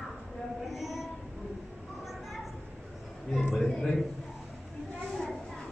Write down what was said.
Miren, ¿pueden creer?